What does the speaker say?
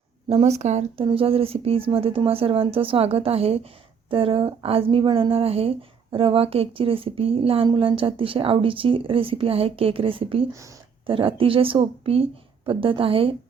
नमस्कार, तनुजाज रेसिपीजमध्ये तुम्हा सर्वांचं स्वागत आहे. तर आज मी बनवणार आहे रवा केकची रेसिपी. लहान मुलांच्या अतिशय आवडीची रेसिपी आहे केक रेसिपी. तर अतिशय सोपी पद्धत आहे.